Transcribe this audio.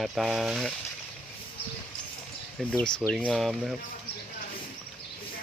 ตาฮะ ให้ดูสวยงามนะครับ